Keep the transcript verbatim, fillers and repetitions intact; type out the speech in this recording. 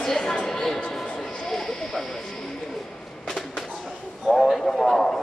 調整して、どこから自分でも。